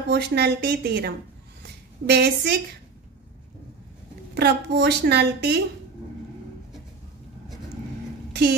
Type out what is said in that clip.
Proportionality theorem. Basic proportionality.